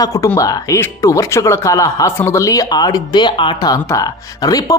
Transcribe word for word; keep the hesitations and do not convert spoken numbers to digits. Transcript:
ಕುಟುಂಬ ಇಷ್ಟು ವರ್ಷಗಳ ಕಾಲ ಹಾಸನದಲ್ಲಿ ಆಡಿದ್ದೇ ಆಟ ಅಂತ. ರಿಪಬ್ಲಿಕ್.